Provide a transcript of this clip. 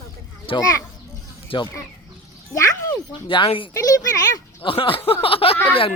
จบ จบ ยัง ยัง จะรีบไปไหนอะ เรื่อง